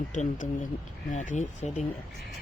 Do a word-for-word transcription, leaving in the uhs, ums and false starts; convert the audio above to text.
இருந்துங்க. நிறைய செடிங்க.